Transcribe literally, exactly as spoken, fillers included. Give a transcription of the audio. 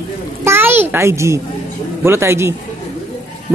ताई। ताई जी बोलो, ताई जी।